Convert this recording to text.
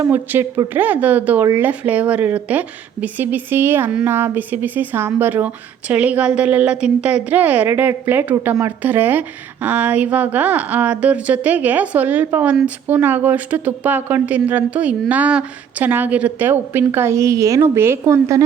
ಮುಚ್ಚಿಟ್ಬಿಟ್ರೆ ಅದು ಒಳ್ಳೆ ಫ್ಲೇವರ್ ಇರುತ್ತೆ. ಬಿಸಿ ಬಿಸಿ ಅನ್ನ, ಬಿಸಿ ಬಿಸಿ ಸಾಂಬಾರು ಚಳಿಗಾಲದಲ್ಲೆಲ್ಲ ತಿಂತಾಯಿದ್ರೆ ಎರಡೆರಡು ಪ್ಲೇಟ್ ಊಟ ಮಾಡ್ತಾರೆ. ಇವಾಗ ಅದ್ರ ಜೊತೆಗೆ ಸ್ವಲ್ಪ ಒಂದು ಸ್ಪೂನ್ ಆಗುವಷ್ಟು ತುಪ್ಪ ಹಾಕೊಂಡು ತಿಂದ್ರಂತೂ ಇನ್ನೂ ಚೆನ್ನಾಗಿರುತ್ತೆ. ಉಪ್ಪಿನಕಾಯಿ ಏನು ಬೇಕು ಅಂತಲೇ.